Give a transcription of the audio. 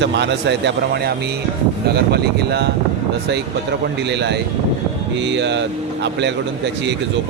मानस आहे, त्याप्रमाणे आम्ही नगरपालिकेला तसं एक पत्र पण दिलेलं आहे की आपल्याकडून त्याची एक.